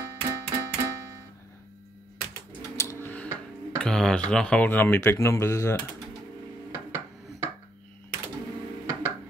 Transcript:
God, it's not holding on me big numbers, is it?